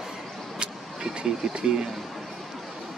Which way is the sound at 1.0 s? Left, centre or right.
Right.